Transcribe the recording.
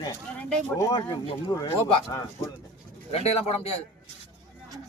ஓப்பா, ரெண்டையெல்லாம் போட முடியாது.